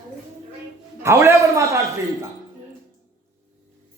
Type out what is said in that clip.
ಅವಳೇ ಬಂದು ಮಾತಾಡ್ಸ್ಲಿ ಅಂತ.